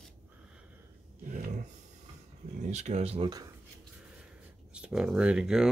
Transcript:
You know, and these guys look just about ready to go.